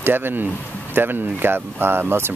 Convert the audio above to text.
Devin got most.